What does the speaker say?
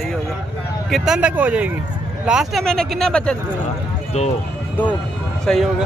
सही हो गया। कितने तक हो जाएगी? लास्ट टाइम मैंने कितने बच्चे दिए? दो। दो, सही हो गया।